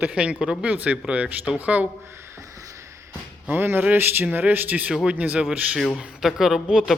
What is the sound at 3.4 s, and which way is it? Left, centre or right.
A man's voice, right.